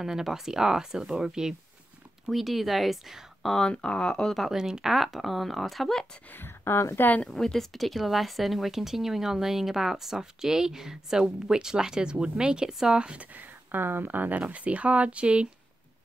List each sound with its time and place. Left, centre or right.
0.0 s speech: centre
3.5 s speech: centre
4.4 s speech: centre
6.3 s speech: left
7.0 s speech: left
7.2 s speech: centre